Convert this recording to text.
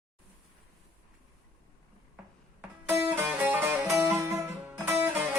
(no speech)